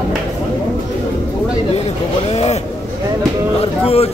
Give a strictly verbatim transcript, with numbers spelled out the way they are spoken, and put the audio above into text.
ये देखो बोले और कुछ।